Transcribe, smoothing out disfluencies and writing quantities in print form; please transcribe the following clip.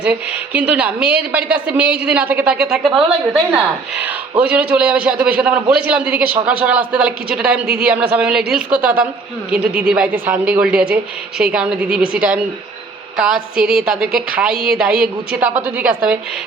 কিন্তু না, মেয়ের বাড়িতে আসতে মেয়ে যদি না থাকে তাকে থাকতে ভালো লাগবে, তাই না? ওই জন্য চলে যাবে সে এত বেশি কথা। আমরা বলেছিলাম দিদিকে সকাল সকাল আসতে, তাহলে কিছুটা টাইম দিদি আমরা সবাই মিলে রিলস করতে পারতাম। কিন্তু দিদির বাড়িতে সানডে গোল্ডে আছে, সেই কারণে দিদি বেশি টাইম কাজ সেরে তাদেরকে খাইয়ে দাইয়ে গুছিয়ে তারপর তো দিদিকে আসতে হবে।